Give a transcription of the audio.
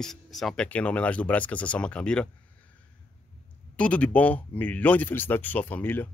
Essa é uma pequena homenagem do Brás Cansação Macambira. Tudo de bom, milhões de felicidade com sua família.